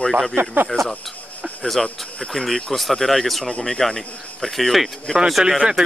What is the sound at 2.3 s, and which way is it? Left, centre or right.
Speech, centre.